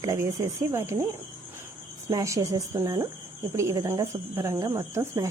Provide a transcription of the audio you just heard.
ఇట్లా వేసేసి వాటిని స్మాష్ చేసేస్తున్నాను. ఇప్పుడు ఈ విధంగా శుభ్రంగా మొత్తం స్మాష్.